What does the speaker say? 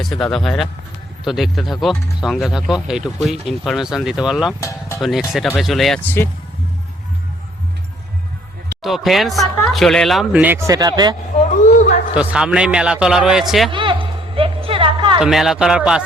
আছে দাদা ভাইরা। তো দেখতে থাকো, সঙ্গে থাকো, এইটুকুই ইনফরমেশান দিতে পারলাম। তো নেক্সট সেট চলে যাচ্ছি। তো ফ্রেন্ডস, চলে এলাম নেক্সট সেট। তো সামনেই মেলাতলা রয়েছে। তো মেলাতলার পাশ।